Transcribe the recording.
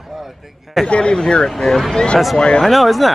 You can't even hear it, man. That's quiet. I know, isn't that?